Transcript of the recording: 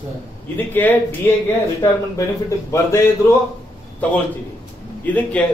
ಇದಕ್ಕೆ ಡಿಎಗೆ retirement benefit ಬರ್ದೇ ಇದ್ರು ತಗೊಳ್ತೀವಿ. ಇದಕ್ಕೆ.